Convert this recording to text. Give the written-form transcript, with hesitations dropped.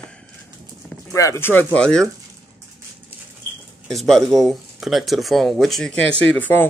Grab the tripod here. It's about to go connect to the phone, which you can't see the phone.